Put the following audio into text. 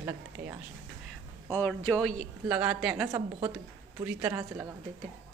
लगता है यार। और जो ये लगाते हैं ना सब बहुत बुरी तरह से लगा देते हैं।